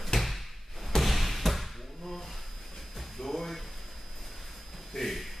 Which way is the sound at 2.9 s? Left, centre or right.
Centre.